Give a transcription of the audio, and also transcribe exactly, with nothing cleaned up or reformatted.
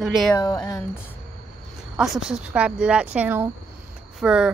The video, and also subscribe to that channel for.